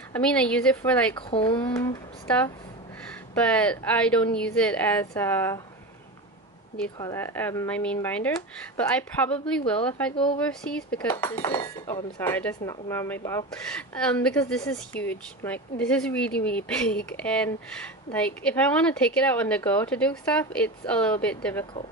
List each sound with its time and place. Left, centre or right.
0.1 s a woman's voice: centre
1.1 s a woman's voice: centre
7.0 s a woman's voice: centre
10.1 s speech: centre
10.4 s a woman's voice: centre
11.3 s a woman's voice: centre